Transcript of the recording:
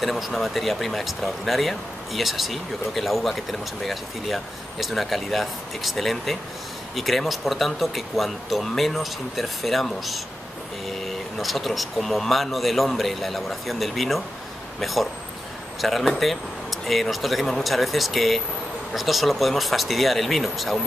Tenemos una materia prima extraordinaria y es así. Yo creo que la uva que tenemos en Vega Sicilia es de una calidad excelente y creemos, por tanto, que cuanto menos interferamos nosotros como mano del hombre en la elaboración del vino, mejor. O sea, realmente nosotros decimos muchas veces que nosotros solo podemos fastidiar el vino. O sea, un